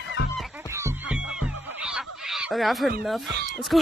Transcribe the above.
Okay, I've heard enough. Let's go.